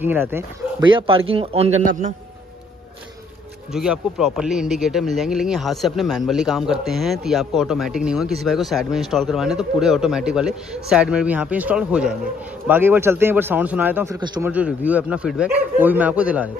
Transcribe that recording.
रहते हैं। भैया पार्किंग ऑन करना अपना, जो कि आपको प्रॉपरली इंडिकेटर मिल जाएंगे, लेकिन हाथ से अपने मैनुअली काम करते हैं तो ये आपको ऑटोमेटिक नहीं होगा। किसी भाई को साइड में इंस्टॉल करवाने तो पूरे ऑटोमेटिक वाले साइड में भी यहाँ पे इंस्टॉल हो जाएंगे। बाकी एक बार चलते हैं, एक बार साउंड सुना देता हूँ, फिर कस्टमर जो रिव्यू है अपना फीडबैक वो भी मैं आपको दिला देता हूँ।